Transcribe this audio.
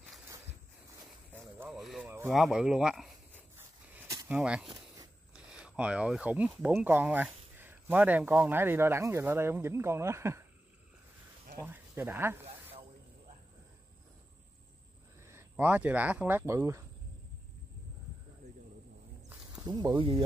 Con này quá bự luôn rồi. Quá bự luôn á. Đó các bạn. Trời ơi khủng, 4 con các bạn. Mới đem con nãy đi lo đẳng giờ lại đây không dính con nữa. Quá trời đã. Quá trời đã, thắng lát bự. Đúng bự gì vậy?